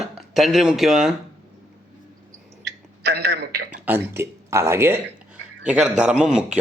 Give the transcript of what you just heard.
తండ్రి ముఖ్యమా? తండ్రి ముఖ్యం. అంతే. అలాగే ఇక్కడ ధర్మం ముఖ్యం.